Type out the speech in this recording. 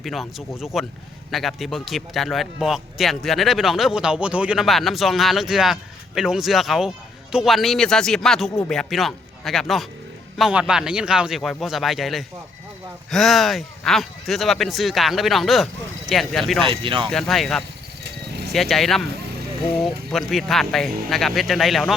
พี่น้องสุขุสุคนนะครับที่เบิ่งคลิปจานลอยบอกแจ้งเตือนให้เด้อพี่น้องเด้อผู้เฒ่าผู้โทอยู่น้ำบ้านน้ำซองหาเรื่องเทือไปหลงเสือเขา ทุกวันนี้มีสาชีพมาทุกรูปแบบพี่น้องนะครับเนาะ มาหอดบ้านได้ยินข่าวสิข่อยบ่สบายใจเลย เฮ้ยเอาถือซะว่าเป็นสื่อกลางเด้อพี่น้องเด้อแจ้งเตือนพี่น้อง เตือนภัยพี่น้อง เตือนภัยครับ เสียใจนำผู้เพิ่นผิดพลาดไปนะครับเฮ็ดจังไดแล้วเนาะ